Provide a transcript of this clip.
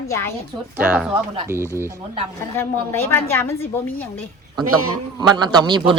ยาย สุด จ้า สพุ่นล่ะ ดีดี ถนนดำ คันมองได้บ้านยามันสิบ่มีหยังเด้ มันต้องมีผู้